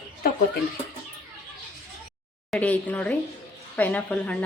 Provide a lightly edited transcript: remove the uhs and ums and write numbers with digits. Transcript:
ತಕ್ಕೋತೀನಿ. Ready ಐತಿ ನೋಡ್ರಿ pineapple ಹಣ್ಣು.